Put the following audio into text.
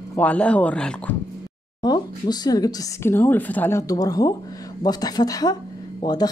واعلقها واوريها لكم. اهو بصي أنا جبت السكينة اهو ولفيت عليها الدبار اهو، وبفتح فتحه وادخل.